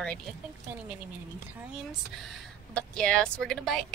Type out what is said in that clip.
Already, I think many, many, many, many times. But yes, we're gonna buy